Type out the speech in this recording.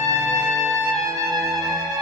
(no speech)